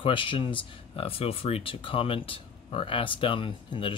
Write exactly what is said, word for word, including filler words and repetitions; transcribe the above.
Questions, uh, feel free to comment or ask down in the